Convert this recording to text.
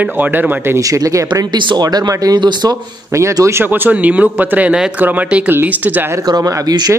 Order માટેની છે, એટલે કે એપ્રેન્ટિસ ઓર્ડર માટેની. દોસ્તો, અહીંયા જોઈ શકો છો, નિમણૂક પત્ર એનાયત કરવા માટે એક લિસ્ટ જાહેર કરવામાં આવ્યું છે.